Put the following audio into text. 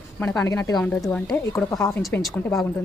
మనకు అణిగినట్టుగా ఉండదు అంటే ఇక్కడ ఒక హాఫ్ ఇంచ్ పెంచుకుంటే బాగుంటుంది.